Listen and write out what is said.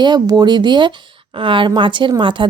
বড়ি দিয়ে আর মাছের মাথা।